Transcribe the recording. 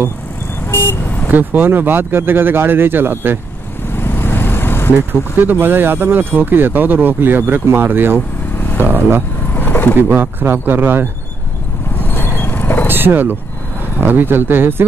कि फ़ोन में बात करते करते गाड़ी नहीं चलाते। नहीं ठुकती तो मज़ा ही आता, मैं तो ठोक ही देता हूँ, तो रोक लिया, ब्रेक मार दिया हूँ। साला दिमाग ख़राब कर रहा है। चलो अभी चलते हैं।